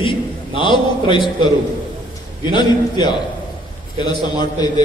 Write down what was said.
ನಾವು ಕ್ರೈಸ್ತರು ದಿನನಿತ್ಯ ಕೆಲಸ ಮಾಡ್ತಾ ಇದ್ದೇವೆ.